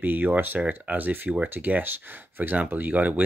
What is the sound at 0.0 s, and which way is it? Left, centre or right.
Speech, right.